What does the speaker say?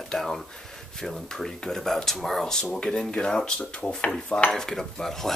Down, feeling pretty good about tomorrow. So we'll get in, get out. It's at 12:45, get up about